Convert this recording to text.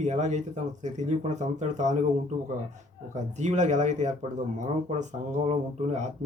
ఎలాగైతే తన తెలియకుండా తనంతట తానుగా ఉంటూ ఒక దీవిలాగా ఎలాగైతే ఏర్పడిందో, మనం కూడా సంఘంలో ఉంటూనే ఆత్మీయ.